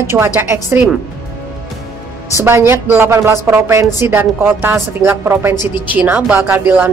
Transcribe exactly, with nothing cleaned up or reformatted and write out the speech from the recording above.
Cuaca ekstrim. Sebanyak delapan belas provinsi dan kota setingkat provinsi di Cina bakal dilanda.